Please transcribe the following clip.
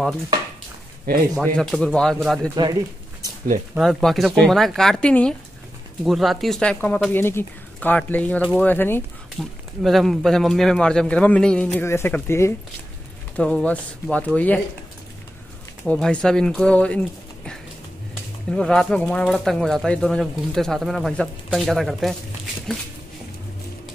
बाकी सब तो गुर्रा देती है। ले। बाकी सबको मना काटती नहीं है, गुर्राती उस टाइप का, मतलब ये नहीं कि काट लेगी, मतलब वो ऐसा नहीं, मतलब बस मम्मी हमें मार जाए, हम कहते मम्मी नहीं नहीं नहीं ऐसे करती है, तो बस बात वही है। वो भाई साहब इनको रात में घुमाना बड़ा तंग हो जाता है, ये दोनों जब घूमते साथ में ना भाई साहब तंग ज़्यादा करते हैं।